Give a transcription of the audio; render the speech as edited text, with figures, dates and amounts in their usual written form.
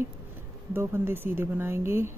दो फंदे सीधे बनाएंगे।